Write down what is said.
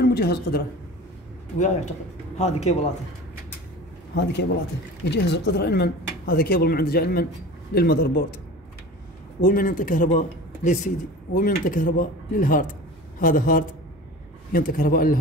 مجهز قدره وياي أعتقد. هذه كيبلاته، هذه كيبلاته يجهز القدرة المن؟ هذا كيبل من عنده جاي المن؟ لل motherboard. والمن ينطي كهرباء؟ للسي دي. والمن ينطي كهرباء؟ لل hard. هذا hard ينطي كهرباء.